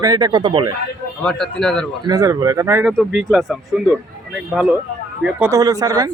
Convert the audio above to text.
আপনার এটা কত বলে? আমারটা 3000 বলে। 3000 বলে। আপনার এটা তো বি ক্লাস আম, সুন্দর, অনেক ভালো। কত হলে ছাড়বেন?